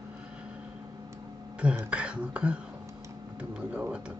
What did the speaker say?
Так, ну-ка, это многовато.